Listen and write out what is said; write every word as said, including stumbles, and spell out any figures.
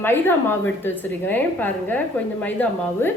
மைதா மாவு எடுத்து வச்சிருக்கிறேன். பாருங்க, கொஞ்சம் மைதா மாவு.